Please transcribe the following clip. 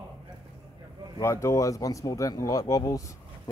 Right door has one small dent and light wobbles.